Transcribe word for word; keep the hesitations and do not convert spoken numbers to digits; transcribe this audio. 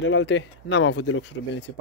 Celelalte n-am avut deloc șurubelnițe.